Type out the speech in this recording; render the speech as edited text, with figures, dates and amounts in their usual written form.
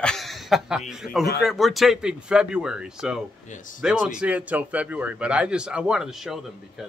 We're taping February, so yes, they won't see it till February. But I wanted to show them because.